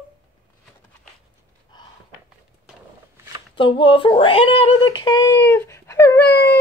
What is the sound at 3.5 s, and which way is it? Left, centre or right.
Speech, left.